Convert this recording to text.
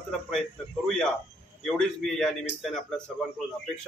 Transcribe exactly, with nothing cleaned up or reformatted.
प्रयत्न करूया, एवढीच मी या निमित्ताने आपल्या सर्वांकडून अपेक्षा.